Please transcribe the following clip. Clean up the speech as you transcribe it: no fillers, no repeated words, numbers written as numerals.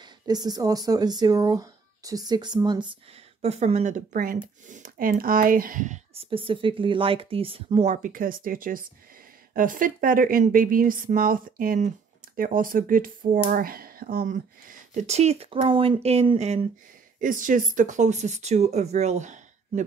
This is also a 0 to 6 months, but from another brand. And I specifically like these more because they just fit better in baby's mouth, and they're also good for the teeth growing in, and it's just the closest to a real nipple.